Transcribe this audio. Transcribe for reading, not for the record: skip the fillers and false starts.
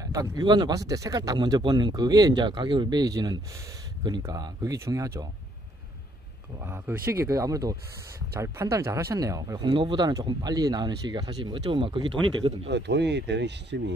딱 육안으로 봤을 때 색깔 딱 먼저 보는 그게 이제 가격을 매겨지는 거니까 그게 중요하죠. 그 시기 그 아무래도 잘 판단을 잘 하셨네요. 홍로보다는 조금 빨리 나오는 시기가 사실 뭐 어찌 보면 그게 돈이 되거든요. 돈이 되는 시점이.